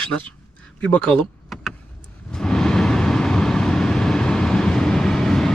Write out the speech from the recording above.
Bir bakalım.